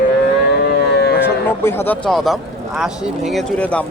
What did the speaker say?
দর্শক, 90,000 চাওয়া দাম, 80 ভেঙে চুরে দাম।